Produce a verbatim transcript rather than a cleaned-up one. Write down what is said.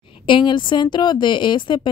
En el centro de este